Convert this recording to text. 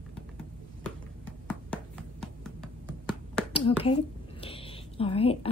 Okay. All right.